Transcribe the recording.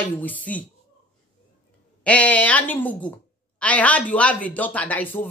You will see. Animugu, I heard you have a daughter that is over.